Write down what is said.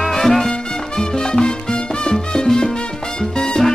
(no speech)